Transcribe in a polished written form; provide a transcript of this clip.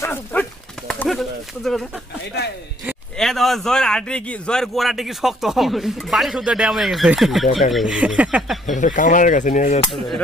এ দেখো জয়ের আটি কি, জয়ের গোড়াটি কি শক্ত, বাড়ি শুদ্ধ ড্যাম হয়ে গেছে। কামারের কাছে নিয়ে যাচ্ছে।